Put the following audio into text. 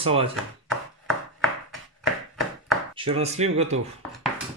Салате. Чернослив готов.